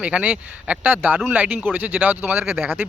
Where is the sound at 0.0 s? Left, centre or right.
Centre.